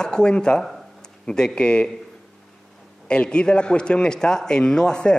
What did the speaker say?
Cuenta de que el quid de la cuestión está en no hacer.